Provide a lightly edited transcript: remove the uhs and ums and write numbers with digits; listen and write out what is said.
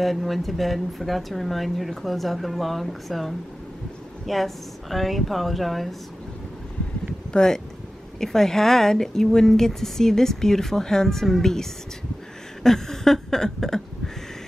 And went to bed and forgot to remind her to close out the vlog, so yes, I apologize. But if I had, you wouldn't get to see this beautiful, handsome beast.